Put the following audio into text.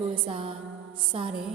ကိုယ်စာစားတယ်။